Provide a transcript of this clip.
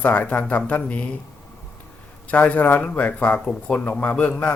สหายทางธรรมท่านนี้ ชายชรานั้นแหวกฝ่ากลุ่มคนออกมาเบื้องหน้า